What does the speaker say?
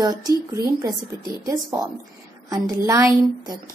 Dirty green precipitate is formed. Underline the